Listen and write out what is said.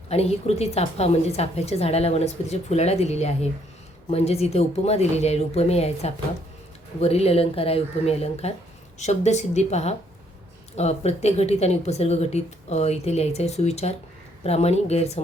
आणि ही कृती चाफा म्हणजे चाफ्याच्या झाडाला, वनस्पतीच्या फुलाला दिलेली आहे. म्हणजेच इथे उपमा दिलेली आहे, उपमेय आहे चाफा. वरील अलंकार आहे उपमेय अलंकार. शब्दसिद्धी पहा, प्रत्यय घटित आणि उपसर्ग घटित इथे लिहायचं आहे. सुविचार, प्रामाणिक, गैरसमज.